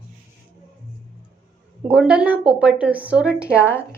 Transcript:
ગોંડલના પોપટ સોરઠિયા.